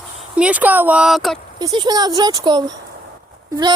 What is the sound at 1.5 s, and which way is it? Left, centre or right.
Speech, centre.